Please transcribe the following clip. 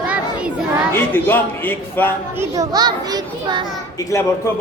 ইজহার। ইদগম ইকফা। ইদগাম ইকফা। ইকলাব অর্থ।